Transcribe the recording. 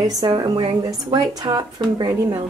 So I'm wearing this white top from Brandy Melville.